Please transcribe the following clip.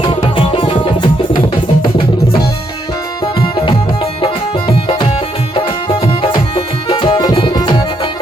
(no speech)